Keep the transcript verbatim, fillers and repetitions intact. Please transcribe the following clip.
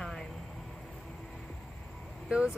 Time. Those